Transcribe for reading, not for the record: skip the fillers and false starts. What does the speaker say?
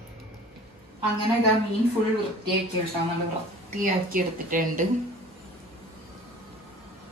അങ്ങനെ ഇതാ മീൻ ഫുൾ വൃത്തിയാക്കി കേട്ടോ, നല്ല വൃത്തിയാക്കി എടുത്തിട്ടുണ്ട്.